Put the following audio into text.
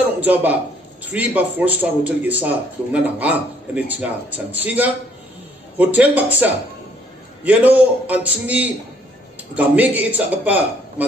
Ong·jaoba 3 ba 4 star hotel ge·sa dongna nanga ine chinga chanchienga. Hotel baksa iano an·chingni game ge·e cha·gipa.